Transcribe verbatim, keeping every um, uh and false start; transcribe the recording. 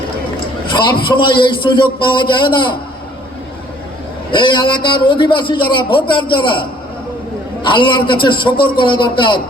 সব সময় এই সুযোগ পাওয়া যায় না। এই এলাকার অধিবাসী যারা, ভোটার যারা, আল্লাহর কাছে শকর করা দরকার।